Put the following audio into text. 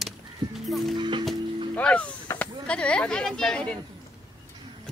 कति भयो? 17.